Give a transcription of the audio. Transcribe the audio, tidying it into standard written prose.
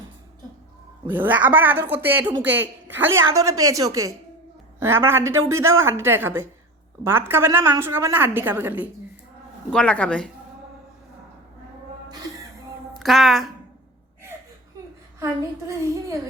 আবার আদর করতে ঠুমুকে, খালি আদরে পেয়েছে ওকে। আবার হাড্ডিটা উঠিয়ে দাও, হাড্ডিটাই খাবে। ভাত খাবে না, মাংস খাবে না, হাড্ডি খাবে, খালি গলা খাবে। খা। হান্ডি তুলে দিয়ে।